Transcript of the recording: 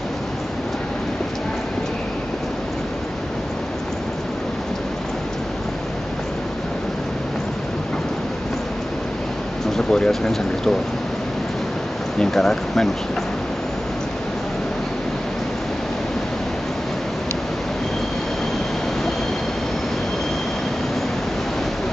No se podría hacer en San Cristóbal, ni en Caracas, menos.